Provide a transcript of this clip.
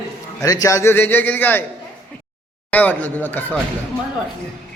अरे, 4 दिवस एन्जॉय केली काय? काय वाटलं तुला, कसं वाटलं? मला वाटलं.